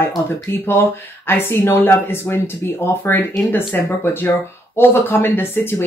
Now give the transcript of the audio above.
Other people. I see no love is going to be offered in December, but you're overcoming the situation.